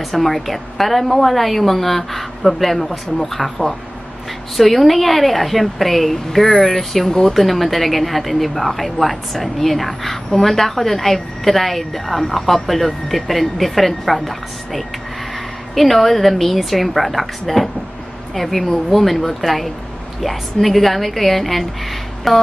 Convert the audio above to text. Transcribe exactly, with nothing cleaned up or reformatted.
Sa market para mawala yung mga problema ko sa mukha ko. So, yung nangyari, ah, syempre, girls, yung go-to naman talaga natin, di ba? Okay, Watson, yun ah. Pumunta ako doon, I've tried um, a couple of different, different products. Like, you know, the mainstream products that every woman will try. Yes, nagagamit ko yun and, you know,